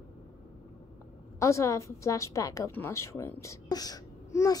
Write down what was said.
Also, I have a flashback of mushrooms.